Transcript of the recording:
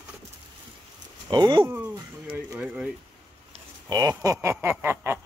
Oh! Wait, wait, wait. Oh!